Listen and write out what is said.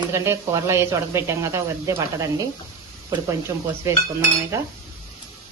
ఎందుకంటే కూరలో వేసి ఉడకబెట్టాం కదా, వద్దే పట్టదండి. ఇప్పుడు కొంచెం పసుపు వేసుకుందాం ఇక.